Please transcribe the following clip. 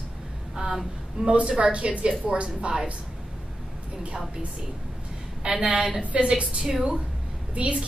Most of our kids get 4s and 5s in Calc BC. And then Physics 2, these